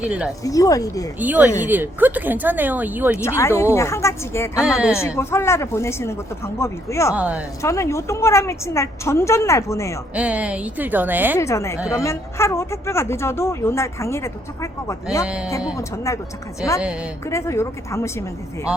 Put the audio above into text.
1일 날. 2월 1일. 2월 1일. 그것도 괜찮네요. 2월 1일도. 아예 그냥 한가지게 담아 놓으시고 설날을 보내시는 것도 방법이고요. 아, 예. 저는 요 동그라미 친 날 전전날 보내요. 예, 이틀 전에. 이틀 전에. 예. 그러면 하루 택배가 늦어도 요 날 당일에 도착할 거거든요. 예. 대부분 전날 도착하지만 예. 그래서 요렇게 담으시면 되세요.